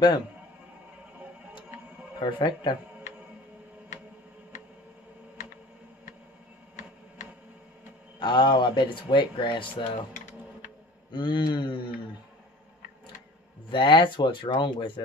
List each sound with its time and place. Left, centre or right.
2.1 s mantra: left
8.2 s speech: left
11.1 s mantra: left
13.7 s speech: left